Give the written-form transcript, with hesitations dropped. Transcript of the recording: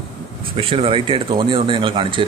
Special variety ആയിട്ട് തോന്നിയതുകൊണ്ട് ഞങ്ങൾ കാണിച്ചു.